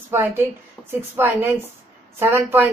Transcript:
6.8, 6.9, 7.